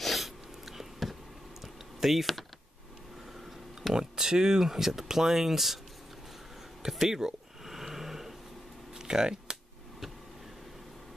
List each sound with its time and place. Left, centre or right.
0.0 s sneeze: centre
2.0 s speech: centre
3.8 s speech: centre
6.9 s a sound: centre
8.9 s typing: centre